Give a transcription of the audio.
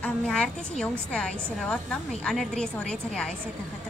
Hertie is die jongste huisraadlam, die ander drie is al reeds uit die huis uit en getroud.